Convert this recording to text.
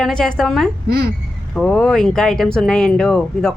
ఏమైనా చేస్తావమ్మా? ఓ ఇంకా ఐటమ్స్ ఉన్నాయండి. ఇది.